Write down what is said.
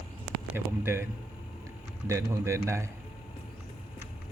เดี๋ยวผมเดิน เดินคงเดินได้